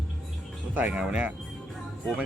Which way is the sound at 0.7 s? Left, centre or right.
Right.